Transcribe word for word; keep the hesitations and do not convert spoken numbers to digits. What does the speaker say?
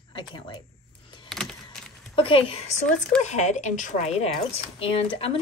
I can't wait. Okay, so let's go ahead and try it out. And I'm gonna